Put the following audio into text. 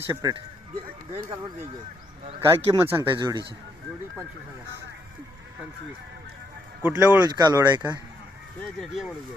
Separate. बैल कालवड द्यायचे. काय किंमत सांगताय जोडीची? जोडी 25,000, 25. कुठल्या ओळूची कालवड आहे काय? हे जेठिये म्हणून.